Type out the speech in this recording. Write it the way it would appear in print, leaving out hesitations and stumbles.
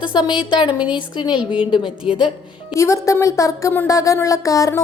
സമയത്താണ് മിനി സ്ക്രീനിൽ വീണ്ടും എത്തിയത്. ഇവർ തമ്മിൽ തർക്കമുണ്ടാകാനുള്ള കാരണം.